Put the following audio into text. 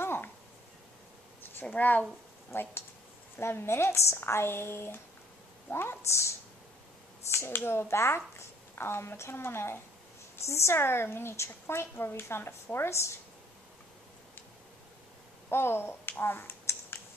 So we're at like 11 minutes. I want to go back. I kind of want to. This is our mini checkpoint where we found a forest. Oh,